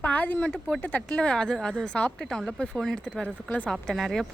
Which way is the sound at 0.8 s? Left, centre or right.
Centre.